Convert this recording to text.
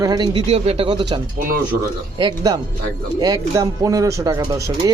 শার্টিং দ্বিতীয় পেয়ারটা কত চান? 1500 টাকা। একদম? একদম। একদম 1500 টাকা দর্শক।